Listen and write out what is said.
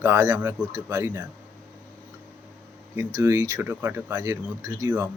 কাজ আমরা করতে পারি না, কিন্তু এই ছোটোখাটো কাজের মধ্যে দিয়েও।